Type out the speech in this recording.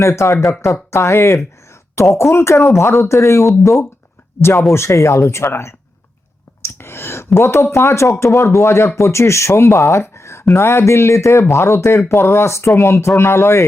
নেতা ডক্টর তাহের, তখন কেন ভারতের এই উদ্যোগ? যাব সেই আলোচনায়। গত 5 অক্টোবর 2025 সোমবার নয়াদিল্লিতে ভারতের পররাষ্ট্র মন্ত্রণালয়ে।